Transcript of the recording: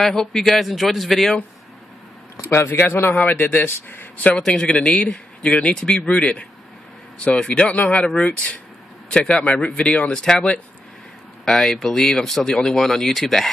I hope you guys enjoyed this video. If you guys want to know how I did this, several things you're going to need. You're going to need to be rooted. So if you don't know how to root, check out my root video on this tablet. I believe I'm still the only one on YouTube that